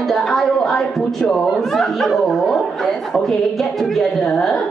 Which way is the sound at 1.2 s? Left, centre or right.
Centre.